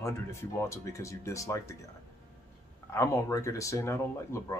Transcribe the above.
100 if you want to because you dislike the guy. I'm on record as saying I don't like LeBron.